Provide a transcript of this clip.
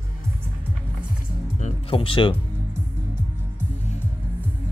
Khung sườn.